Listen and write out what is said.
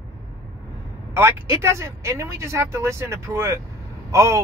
Like, it doesn't, and then we just have to listen to Pruitt. Oh,